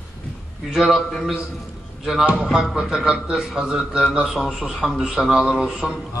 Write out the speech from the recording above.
Yüce Rabbimiz Cenab-ı Hak ve Tekaddes Hazretlerine sonsuz hamdü senalar olsun.